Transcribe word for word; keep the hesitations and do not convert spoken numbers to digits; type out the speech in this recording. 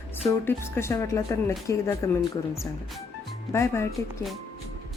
So tips कशा वाटला तर नक्की एकदा कमेंट करून सांगा. Bye bye, take care.